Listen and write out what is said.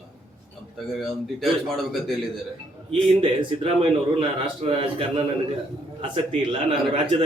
ಅಂತ ಡಿಟ್ಯಾಚ್ ಮಾಡ್ಬೇಕಂತ ಎಲ್ಲಿದ್ದಾರೆ? ಈ ಹಿಂದೆ ಸಿದ್ದರಾಮಯ್ಯನವರು, ನಾ ರಾಷ್ಟ್ರ ರಾಜಕಾರಣ ನನಗೆ ಆಸಕ್ತಿ ಇಲ್ಲ, ನಾನು ರಾಜ್ಯದಲ್ಲಿ.